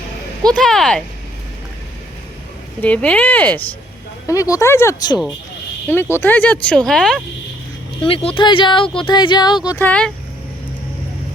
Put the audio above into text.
কোথায় দেবেশ, তুমি কোথায় যাচ্ছ? তুমি কোথায় যাচ্ছ? হ্যাঁ, তুমি কোথায় যাও, কোথায় যাও, কোথায়?